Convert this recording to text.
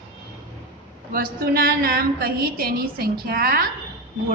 વસ્તુના નામ કહી તેની સંખ્યા.